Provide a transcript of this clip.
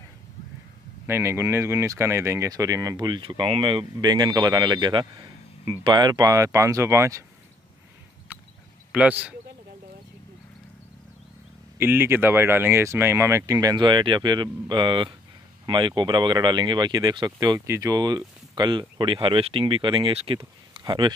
नहीं, 19 19 का नहीं देंगे, सॉरी मैं भूल चुका हूँ, मैं बैंगन का बताने लग गया था। बायर 505 प्लस इल्ली की दवाई डालेंगे इसमें, इमामेक्टिन बेंजोएट या फिर हमारी कोबरा वगैरह डालेंगे। बाकी देख सकते हो कि जो कल थोड़ी हार्वेस्टिंग भी करेंगे इसकी, तो हार्वेस्ट।